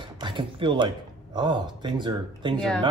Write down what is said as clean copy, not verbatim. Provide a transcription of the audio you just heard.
I can feel like, oh, things are